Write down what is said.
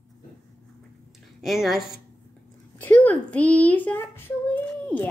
And two of these, actually.